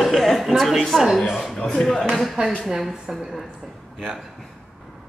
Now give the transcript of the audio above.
Can I have a pose? Can I have a pose now with something like that? Yeah.